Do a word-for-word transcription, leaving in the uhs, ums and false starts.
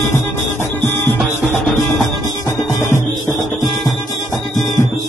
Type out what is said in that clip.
(no speech)